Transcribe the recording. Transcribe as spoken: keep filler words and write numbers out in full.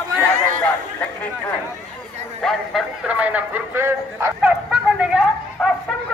యాదవ్ గారు lucky two వారి పవిత్రమైన గుర్తు. తప్పకుండా.